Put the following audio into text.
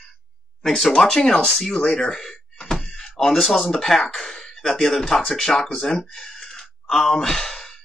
Thanks for watching, and I'll see you later. Oh, and this wasn't the pack that the other Toxic Shock was in.